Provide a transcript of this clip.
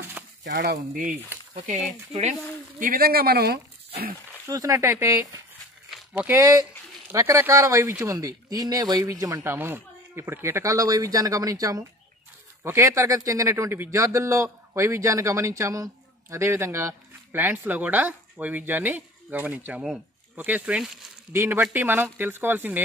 తేడా ఉంది. Okay students, ఈ విధంగా మనం చూసినట్టయితే ఒకే రకరకాల వైవిధ్యం ఉంది, దీన్నే వైవిధ్యం అంటాము. ఇప్పుడు కీటకాల్లో వైవిధ్యాన్ని గమనించాము, ఒకే తరగతి చెందినటువంటి విద్యార్థుల్లో వైవిధ్యాన్ని గమనించాము, అదేవిధంగా ప్లాంట్స్లో కూడా వైవిధ్యాన్ని గమనించాము. ఓకే స్టూడెంట్స్, దీన్ని బట్టి మనం తెలుసుకోవాల్సింది.